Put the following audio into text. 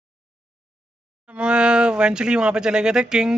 हम इवेंचुअली वहाँ पे चले गए थे किंग।